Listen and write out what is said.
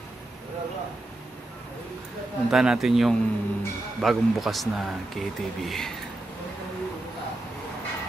Punta natin yung bagong bukas na KTV.